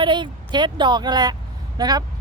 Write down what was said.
ได้ test ดอกนั่นแหละนะครับ